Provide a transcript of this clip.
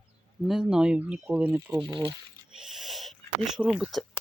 Не знаю, ніколи не пробувала. І що робиться?